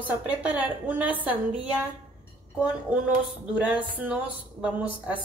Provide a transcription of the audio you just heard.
Vamos a preparar una sandía con unos duraznos. Vamos a